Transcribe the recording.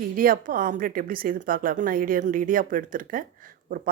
Idiyappam omelette எப்படி செய்து பார்க்கலாம். நான் 2 இடியாப்பம் எடுத்திருக்கேன். ஒரு.